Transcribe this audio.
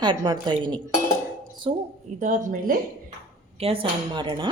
Add ಮಾಡ್ತಾಯಿದ್ದೀನಿ. So ಇದಾದಮೇಲೆ gas on ಮಾಡೋಣ.